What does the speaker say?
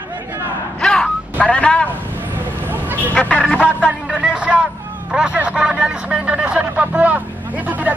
Ya, karena keterlibatan Indonesia, proses kolonialisme Indonesia di Papua itu tidak.